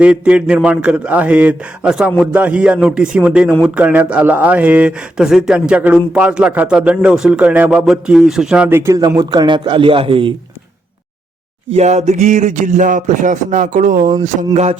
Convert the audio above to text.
तेढ निर्माण करत आहेत, असा मुद्दाही या नोटिसीमध्ये नमूद करण्यात आला आहे. तसेच त्यांच्याकडून 5 लाखाचा दंड वसूल करण्याबाबतची सूचना देखील नमूद करण्यात आली आहे. यादगीर जिल्हा प्रशासनाकडून संघाच्या.